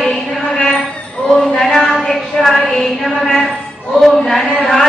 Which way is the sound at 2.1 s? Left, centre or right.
Centre.